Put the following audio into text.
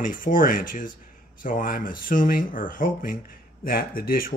24 inches, so I'm assuming or hoping that the